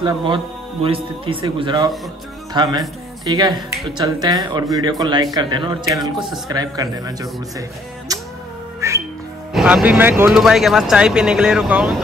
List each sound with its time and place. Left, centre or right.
0.0 s speech: centre
8.1 s music: centre
9.5 s speech: centre